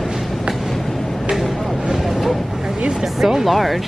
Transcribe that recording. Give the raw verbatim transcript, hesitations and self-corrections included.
Are these different? So large.